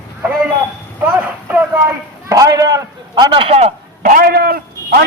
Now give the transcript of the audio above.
এই 5 টাকায় viral আনারসা, viral.